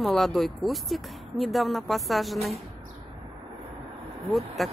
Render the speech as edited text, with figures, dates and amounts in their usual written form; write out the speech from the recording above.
Молодой кустик, недавно посаженный. Вот так.